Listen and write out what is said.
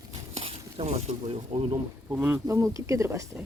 살짝만 뚫어요. 어우, 너무 보면 너무 깊게 들어갔어요.